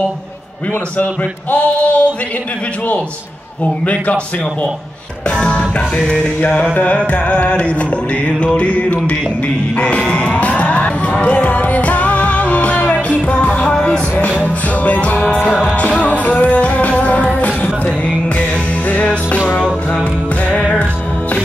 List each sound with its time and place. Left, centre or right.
1.5 s music: left
3.8 s music: left
5.3 s music: centre